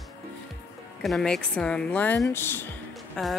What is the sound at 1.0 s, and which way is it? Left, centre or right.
A woman's voice, centre.